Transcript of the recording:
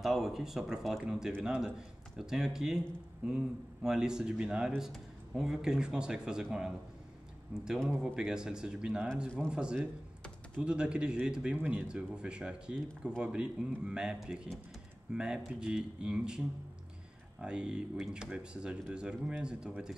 Tal aqui, só para falar que não teve nada. Eu tenho aqui uma lista de binários. Vamos ver o que a gente consegue fazer com ela. Então eu vou pegar essa lista de binários e vamos fazer tudo daquele jeito bem bonito. Eu vou fechar aqui porque eu vou abrir um map aqui. Map de int. Aí o int vai precisar de dois argumentos, então vai ter que